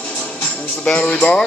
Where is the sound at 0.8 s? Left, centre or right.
Left.